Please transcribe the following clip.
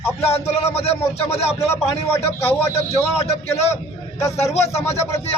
आपल्या आंदोलनामध्ये, मोर्चामध्ये आपल्याला पाणी वाटप, खाऊ वाटप, जेवण वाटप केलं, त्या सर्व समाजाप्रती.